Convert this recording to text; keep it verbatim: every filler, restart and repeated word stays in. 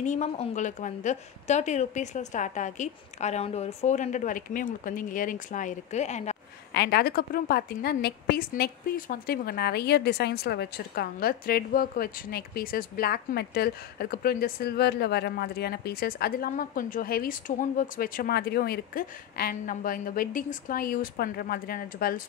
Minimum உங்களுக்கு வந்து thirty ருபீஸில் ஸ்டார்ட் ஆகி அரௌண்ட் ஒரு ஃபோர் ஹண்ட்ரட் வரைக்குமே உங்களுக்கு வந்து இங்கே இயரிங்ஸ்லாம் இருக்குது. அண்ட் அண்ட் அதுக்கப்புறம் பார்த்தீங்கன்னா neck piece neck piece வந்துட்டு இவங்க நிறைய டிசைன்ஸில் வச்சுருக்காங்க. த்ரெட் ஒர்க் வச்சு neck pieces, black metal, அதுக்கப்புறம் இந்த சில்வரில் வர மாதிரியான பீசஸ், அது இல்லாமல் கொஞ்சம் heavy stone works வச்ச மாதிரியும் இருக்குது. அண்ட் நம்ம இந்த வெட்டிங்ஸ்க்கெலாம் யூஸ் பண்ணுற மாதிரியான ஜுவல்ஸ்.